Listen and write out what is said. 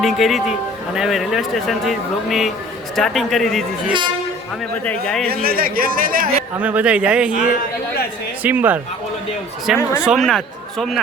કરી હતી અને હવે રેલવે સ્ટેશનથી બ્લોગની સ્ટાર્ટિંગ કરી દીધી છે. અમે બધા જઈએ છીએ સિમ્બર સોમનાથ.